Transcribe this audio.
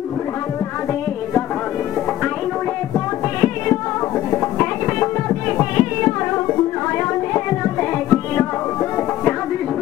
যখন আইনুরে পুজিল, এক বিন্দু নয়নে না দেখিল।